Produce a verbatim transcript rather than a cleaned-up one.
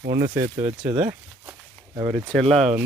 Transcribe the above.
ஒன்று சேர்த்து வச்சதை அவர் செல்லா வந்து.